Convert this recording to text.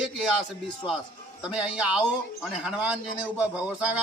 એક એ આસ વિશ્વાસ. તમે અહીંયા આવો અને હનુમાનજીને ઉપર ભરોસા.